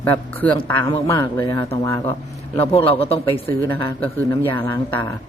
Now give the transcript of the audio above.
แบบเคืองตามากๆเลยนะคะต่อมาก็พวกเราก็ต้องไปซื้อนะคะ ก็คือน้ำยาล้างตา